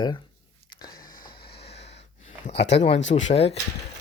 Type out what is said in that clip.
A ten łańcuszek.